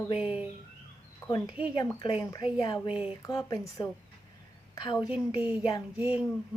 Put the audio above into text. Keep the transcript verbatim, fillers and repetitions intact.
เวห์ คนที่ยำเกรงพระยาเวห์ก็เป็นสุข เขายินดีอย่างยิ่ง